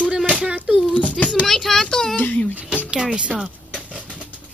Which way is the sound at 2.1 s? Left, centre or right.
Left.